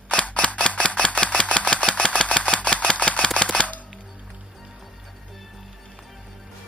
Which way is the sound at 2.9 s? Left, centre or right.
Left.